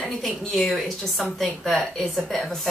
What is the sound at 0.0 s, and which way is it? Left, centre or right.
Speech, centre.